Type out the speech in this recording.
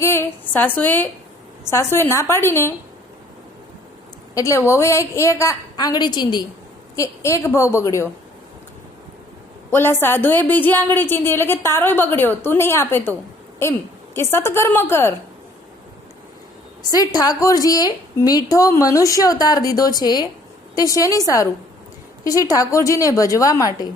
કે સાસુએ ના પાડીને એટલે વહુએ એક આંગળી ચીંધી કે એક ભવ બગડ્યો. ઓલા સાધુએ બીજી આંગળી ચીંધી એટલે કે તારોય બગડ્યો, તું નહીં આપે તો. એમ કે સત્કર્મ કર. શ્રી ઠાકોરજીએ મીઠો મનુષ્ય અવતાર દીધો છે તે શેની સારું? કે શ્રી ઠાકોરજીને ભજવા માટે.